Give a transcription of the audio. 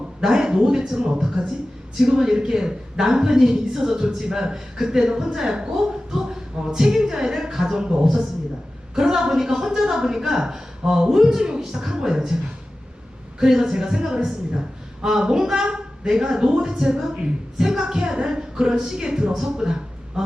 나의 노후 대책은 어떡하지? 지금은 이렇게 남편이 있어서 좋지만 그때는 혼자였고 또 책임져야 될 가정도 없었습니다. 그러다 보니까 혼자다 보니까 우울증이 오기 시작한 거예요, 제가. 그래서 제가 생각을 했습니다. 아, 뭔가 내가 노후 대책을 생각해야 될 그런 시기에 들어섰구나.